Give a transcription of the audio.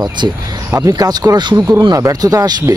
পাচ্ছে। আপনি কাজ করা শুরু করুন না, ব্যর্থতা আসবে।